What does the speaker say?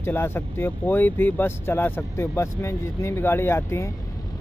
चला सकते हो, कोई भी बस चला सकते हो। बस में जितनी भी गाड़ी आती हैं।